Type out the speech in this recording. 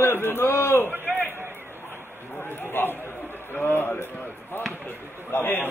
Bravo.